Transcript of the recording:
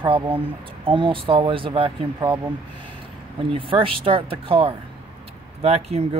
Problem. It's almost always a vacuum problem. When you first start the car, vacuum